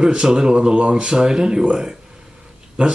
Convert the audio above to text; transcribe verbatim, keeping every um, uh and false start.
It's a little on the long side anyway. That's